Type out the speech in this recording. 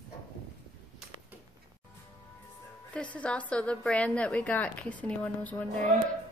This is also the brand that we got, in case anyone was wondering.